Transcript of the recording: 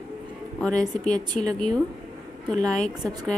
और रेसिपी अच्छी लगी हो तो लाइक, सब्सक्राइब।